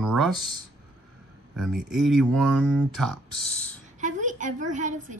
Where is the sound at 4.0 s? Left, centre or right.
Right.